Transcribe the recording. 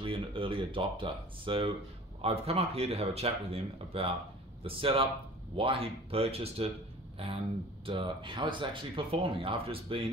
An early adopter. So I've come up here to have a chat with him about the setup, why he purchased it, and how it's actually performing after it's been